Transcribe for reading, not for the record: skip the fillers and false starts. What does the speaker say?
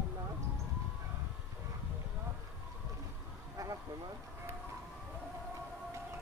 Panas banget.